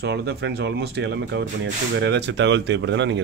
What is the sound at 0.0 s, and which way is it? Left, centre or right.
Speech, right.